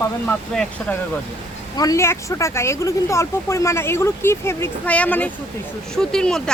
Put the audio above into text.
পাবেন মাত্র 100 টাকা গজে। অনলি 100 টাকা। এগুলো কিন্তু অল্প পরিমাণে। এগুলো কি ফেব্রিক্স ভাইয়া? মানে সুতির মধ্যে।